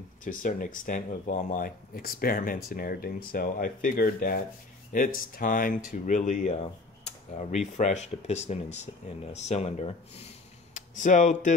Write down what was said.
To a certain extent with all my experiments and everything. So I figured that it's time to really refresh the piston and cylinder. So